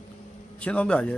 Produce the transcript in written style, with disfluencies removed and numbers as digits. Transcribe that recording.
ရှင်းဆုံးပြရဲ။